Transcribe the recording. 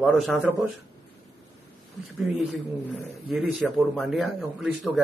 Σοβαρός άνθρωπος που έχει γυρίσει από Ρουμανία, έχουν κλείσει τον.